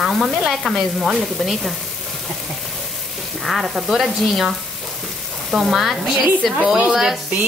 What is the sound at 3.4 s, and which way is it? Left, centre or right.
Sizzle, centre.